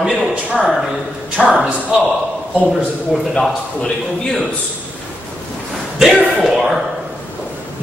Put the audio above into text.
Middle term is of holders of orthodox political views. Therefore,